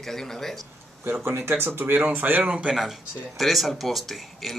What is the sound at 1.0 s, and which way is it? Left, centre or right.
Speech, right.